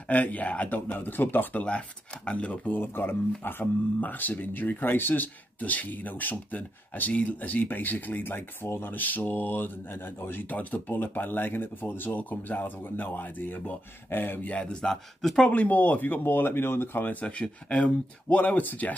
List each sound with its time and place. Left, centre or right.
0.1 s speech: left
1.6 s speech: centre
2.8 s speech: left
14.5 s speech: centre
15.4 s speech: left